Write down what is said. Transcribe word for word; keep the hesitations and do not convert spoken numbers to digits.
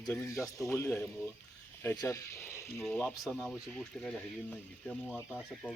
जमीन जास्त ओली झाल्यामुळं ह्याच्यात वापसा नावाची गोष्ट काही राहिलेली नाही. त्यामुळं आता असा प्रॉब्लेम.